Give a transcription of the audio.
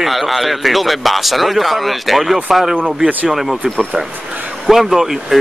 Al nome basta, non entravo nel tema. Voglio fare un'obiezione molto importante. Quando